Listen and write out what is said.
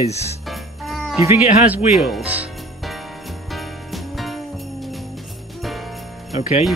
Is. Do you think it has wheels? Okay, you